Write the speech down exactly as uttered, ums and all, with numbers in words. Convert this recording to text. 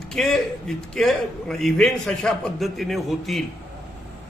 जितके जितके इव्हेंट्स अशा पद्धतीने होतील.